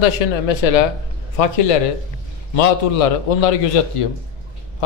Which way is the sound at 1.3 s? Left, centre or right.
Left.